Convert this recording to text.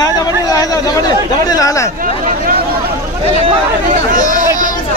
যাব দে, লাহে যাব দে, যাব দে, লাহে লাহে।